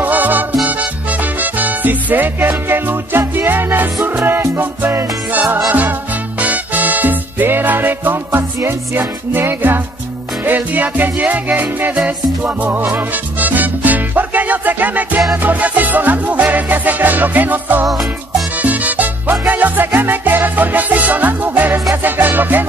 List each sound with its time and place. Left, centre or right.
0.0 s music: right
18.6 s salsa music: right
19.4 s music: right